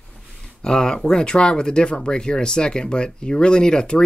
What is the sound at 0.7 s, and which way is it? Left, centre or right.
Speech, centre.